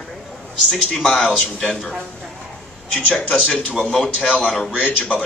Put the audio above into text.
60 miles from Denver. She checked us into a motel on a ridge above a